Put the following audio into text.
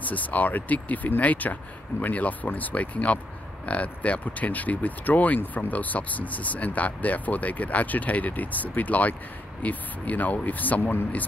Are addictive in nature, and when your loved one is waking up, they are potentially withdrawing from those substances, and that therefore they get agitated. It's a bit like if someone is